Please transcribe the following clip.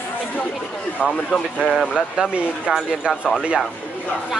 เป็นช่วงปิดเทอม อ๋อมันช่วงปิดเทอมแล้วมีการเรียนการสอนหรือยัง ยัง